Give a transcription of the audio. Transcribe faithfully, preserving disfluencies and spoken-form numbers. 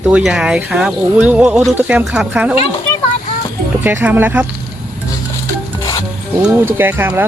ตัวใหญ่ครับโอ้ยโอ้โอ้ดูตุ๊กแกคามคามแล้ว ตุ๊กแกคามมาแล้วครับ โอ้ตุ๊กแกคามมาแล้ว